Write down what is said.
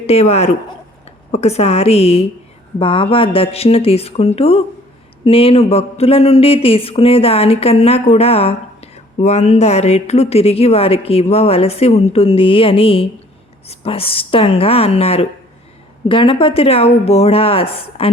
పెట్టేవారు. ఒకసారి బాబా దక్షిణ తీసుకుంటూ, నేను భక్తుల నుండి తీసుకునే దానికన్నా కూడా 100 రెట్లు తిరిగి వారికి ఇవ్వవలసి ఉంటుంది అని స్పష్టంగా అన్నారు. గణపతిరావు బోడాస్.